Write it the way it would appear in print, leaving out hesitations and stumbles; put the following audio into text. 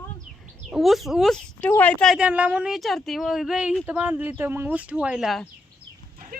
ऊस ऊस ठेवायचा आहे त्यांना म्हणून विचारते. गाई इथं बांधली तर मग ऊस ठेवायला.